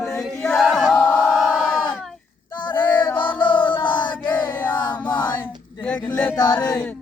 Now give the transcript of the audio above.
কি আর হয়? তারে ভালো লাগে আমায় দেখলে তারে।